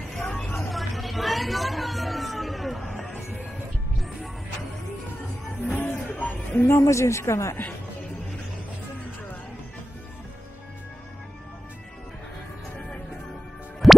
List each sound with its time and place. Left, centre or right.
0.1 s vehicle: centre
0.7 s a sound: centre
5.8 s music: left
6.7 s speech: left
13.8 s music: centre